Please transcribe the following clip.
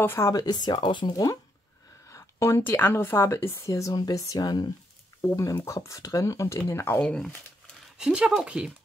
Farbe ist hier außenrum und die andere Farbe ist hier so ein bisschen oben im Kopf drin und in den Augen. Finde ich aber okay.